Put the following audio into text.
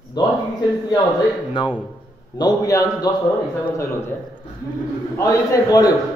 10 degree Celsius पुग्यो भने चाहिँ 9 पुग्यो भने चाहिँ 10 भनौँ न, हिसाब गर्न सजिलो हुन्छ। अहिले चाहिँ बढ्यो।